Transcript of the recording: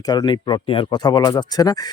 কারণে এই প্লট নিয়ে আর কথা বলা যাচ্ছে না।